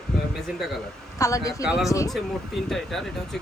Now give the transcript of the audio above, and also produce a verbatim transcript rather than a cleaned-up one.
Magenta colour. Colour দেখিয়ে দিচ্ছি। Colour হচ্ছে মোট তিনটা এটার। এটা হচ্ছে।